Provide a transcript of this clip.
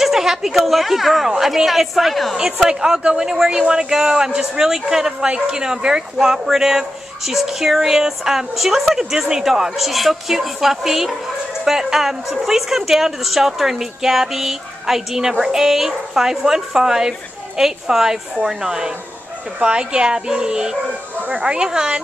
Just a happy-go-lucky girl. I mean, it's like I'll go anywhere you want to go. I'm just really kind of like, you know, I'm very cooperative. She's curious. She looks like a Disney dog. She's so cute and fluffy. But so please come down to the shelter and meet Gabby, ID number A5158549. Goodbye, Gabby. Where are you, hon?